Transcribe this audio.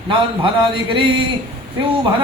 નાન ભાના દીકરી શિવ ભાના.